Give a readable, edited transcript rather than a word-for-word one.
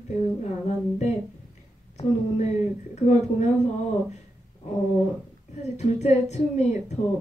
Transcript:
배우가 안 왔는데 저는 오늘 그걸 보면서 사실 둘째 춤이 더.